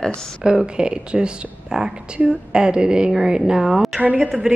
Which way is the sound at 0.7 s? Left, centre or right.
Centre.